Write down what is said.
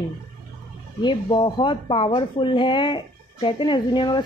ये बहुत पावरफुल है। कहते हैं ना, इस दुनिया में अगर।